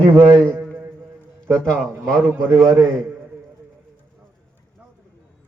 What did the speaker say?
ભાઈ તથા મારું પરિવારે.